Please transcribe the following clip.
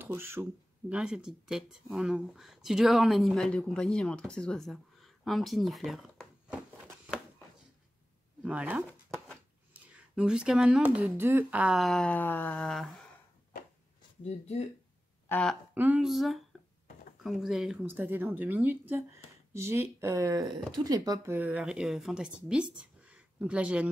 Trop chou. Regardez cette petite tête. Oh non. Si je devais avoir un animal de compagnie, j'aimerais trop que ce soit ça. Un petit niffleur. Voilà. Donc jusqu'à maintenant, de 2 à 11, comme vous allez le constater dans 2 minutes, j'ai toutes les pop Fantastic Beasts. Donc là, j'ai la